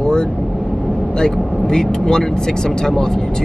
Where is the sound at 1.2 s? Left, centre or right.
Centre.